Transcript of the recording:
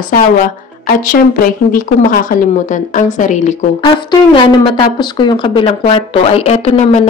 Asawa, at syempre hindi ko makakalimutan ang sarili ko. After nga na matapos ko yung kabilang kwarto ay eto naman.